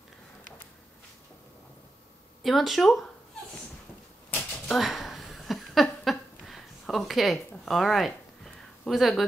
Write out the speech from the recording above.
You want shoe? Okay, all right. Who's a good